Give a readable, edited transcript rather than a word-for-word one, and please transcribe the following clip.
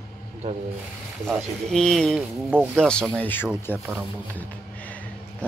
Да. И бог даст, она еще у тебя поработает.